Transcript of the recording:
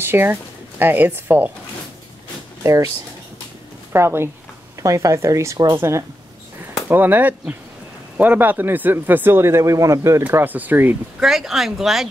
This year, it's full. There's probably 25, 30 squirrels in it. Well, Lynette, what about the new facility that we want to build across the street? Greg, I'm glad